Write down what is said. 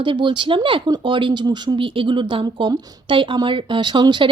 বলছিলাম না এখন অরেঞ্জ, মুসুম্বি এগুলোর দাম কম, তাই আমার সংসারে।